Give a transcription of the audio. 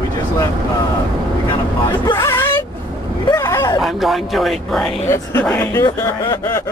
We just left, we kind of paused. Brad! Brad! I'm going to eat brains, brains, brains.